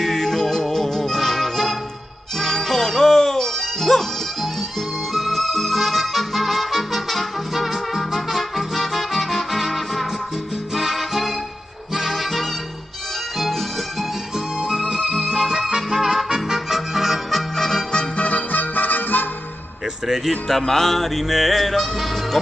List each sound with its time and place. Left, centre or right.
0.0 s music: centre
14.3 s music: centre
17.6 s music: centre
18.1 s music: left
18.5 s music: left
20.1 s speech: centre
20.6 s music: centre
20.9 s music: centre
21.7 s music: centre